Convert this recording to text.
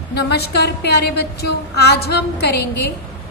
नमस्कार प्यारे बच्चों, आज हम करेंगे।